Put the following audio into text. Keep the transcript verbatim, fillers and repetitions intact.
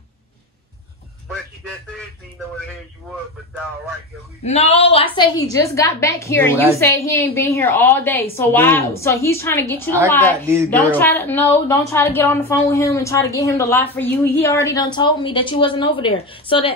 But she just said she didn't know where the hell you was, but y'all right here. We No, I said he just got back here, and you Dude, I- said he ain't been here all day. So why? Dude, so he's trying to get you to lie. I got this girl. Don't try to no. Don't try to get on the phone with him and try to get him to lie for you. He already done told me that you wasn't over there. So that.